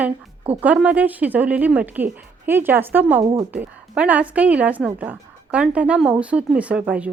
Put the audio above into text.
कुकरमध्ये शिजवलेली मटकी हे जास्त मऊ होते, पण आज काही इलाज नव्हता, कारण त्यांना मऊसूत मिसळ पाहिजे.